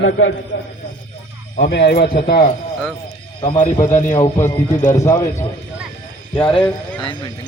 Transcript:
જ અમે આવ્યા છતાં તમારી બધાની આ ઉપસ્થિતિ દર્શાવે છે ત્યારે.